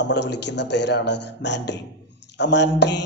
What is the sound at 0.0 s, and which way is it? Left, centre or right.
A man's voice, left.